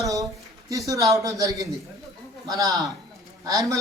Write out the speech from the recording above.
తీసుకురావటం జరిగింది. మన యానిమల్.